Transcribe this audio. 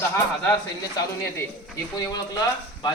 10,000 सैन्य चालून येते. हे कोणी ओळखलं?